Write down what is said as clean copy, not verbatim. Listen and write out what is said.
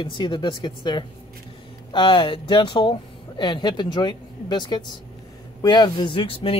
You can see the biscuits there. Dental and hip and joint biscuits. We have the Zuke's Mini